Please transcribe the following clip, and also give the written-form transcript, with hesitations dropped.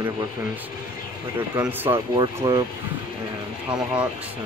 Weapons, like a gunstock war club and tomahawks.